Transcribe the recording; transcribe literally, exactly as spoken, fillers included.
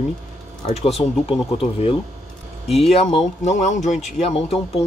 Articulação dupla no cotovelo. E a mão não é um joint, e a mão tem um ponto.